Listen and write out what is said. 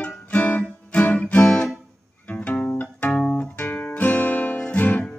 (no speech)